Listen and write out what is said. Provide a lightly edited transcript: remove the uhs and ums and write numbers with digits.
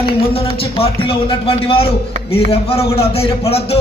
ముందు నుంచి పార్టీలో ఉన్నటువంటి వారు మీరెవ్వరూ కూడా అధైర్యపడద్దు.